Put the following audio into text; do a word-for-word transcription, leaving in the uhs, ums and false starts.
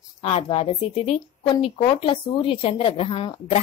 ఆ ద్వాదశి తిథి కొన్ని కోట్ల సూర్య చంద్ర గ్రహ గ్రహ.